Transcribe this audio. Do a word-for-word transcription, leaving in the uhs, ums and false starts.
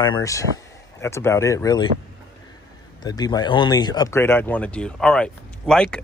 Timers. That's about it, really. That'd be my only upgrade I'd want to do. All right, like.